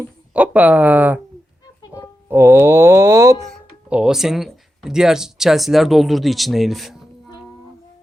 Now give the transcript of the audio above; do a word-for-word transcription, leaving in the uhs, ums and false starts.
Hoppa. Hop. O senin diğer Chelsea'ler doldurdu içine Elif.